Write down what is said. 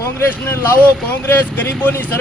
કોંગ્રેસને લાવો, કોંગ્રેસ ગરીબોની.